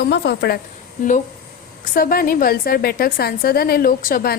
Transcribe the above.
ફફડાટ. લોકસભાની વલસાડ બેઠક સાંસદ અને લોકસભાના.